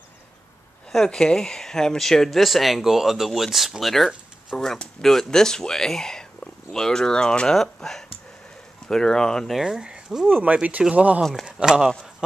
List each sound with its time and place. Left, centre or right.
0.9 s speech: centre
9.5 s speech: centre
10.2 s speech: right